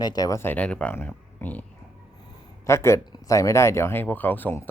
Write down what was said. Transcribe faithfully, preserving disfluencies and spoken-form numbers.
แน่ใจว่าใส่ได้หรือเปล่านะครับ นี่ ถ้าเกิดใส่ไม่ได้เดี๋ยวให้พวกเขาส่ง